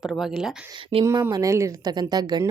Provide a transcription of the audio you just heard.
ಪರವಾಗಿಲ್ಲ, ನಿಮ್ಮ ಮನೆಯಲ್ಲಿರ್ತಕ್ಕಂಥ ಗಂಡು.